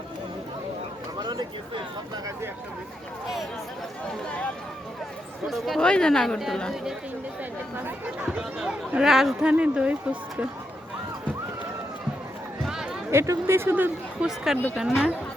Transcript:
ওই যে নাগরদোলা, রাজধানী দই ফুচকা। এটুক দিয়ে শুধু ফুচকার দোকান না।